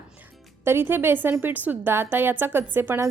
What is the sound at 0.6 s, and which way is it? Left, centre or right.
A woman's voice, right.